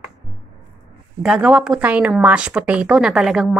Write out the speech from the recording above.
Gagawa po tayo ng mashed potato na talagang